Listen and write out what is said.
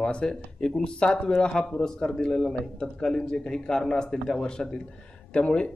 असे एकूण 7 वेळा हा पुरस्कार दिलेला नाही, तत्कालीन जे काही कारणं असतील त्या वर्षातील, त्यामुळे.